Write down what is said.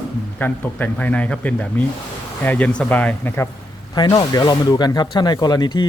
การตกแต่งภายในครับเป็นแบบนี้แอร์เย็นสบายนะครับ ภายนอกเดี๋ยวเรามาดูกันครับถ้าในกรณีที่